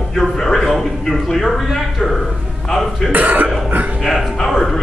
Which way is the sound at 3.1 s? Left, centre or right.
Right.